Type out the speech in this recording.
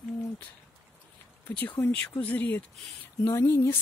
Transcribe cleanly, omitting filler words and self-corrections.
Вот. Потихонечку зреют. Но они не